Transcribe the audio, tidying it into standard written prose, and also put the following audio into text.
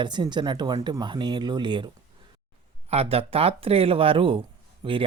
దర్శించినటువంటి మహనీయులు లేరు. ఆ దత్తాత్రేయుల వారు వీరి